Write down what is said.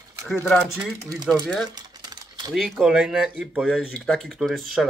Hydrancik, widzowie. I kolejne, i pojaździk taki, który strzela.